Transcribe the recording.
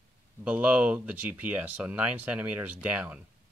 below the GPS, so 9 centimeters down.